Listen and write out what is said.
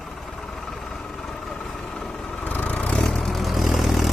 (no speech)